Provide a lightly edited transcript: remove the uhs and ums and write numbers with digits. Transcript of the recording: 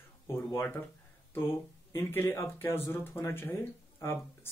और वाटर। तो इनके लिए अब क्या जरूरत होना चाहिए? अब।